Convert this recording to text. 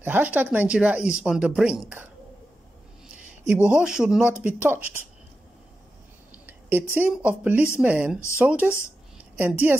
The hashtag Nigeria is on the brink. Igboho should not be touched. A team of policemen, soldiers, and DSS.